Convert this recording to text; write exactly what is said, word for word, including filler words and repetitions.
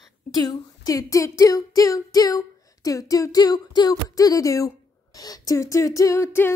Do do do do do do do do do do do do do do do do do.